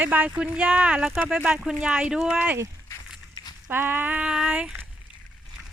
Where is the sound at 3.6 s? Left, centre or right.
Centre.